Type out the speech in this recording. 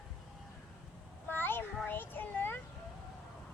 Mai mo ito na.